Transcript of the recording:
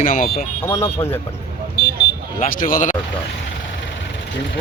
কি নাম আপনার? আমার নাম সঞ্জয় পান্ডে। লাস্টের কথাটা।